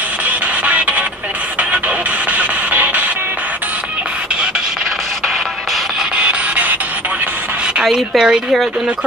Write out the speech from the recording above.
Are you buried here at the